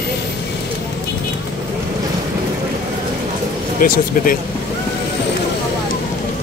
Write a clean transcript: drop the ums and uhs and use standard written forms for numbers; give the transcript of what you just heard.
Base Hospital.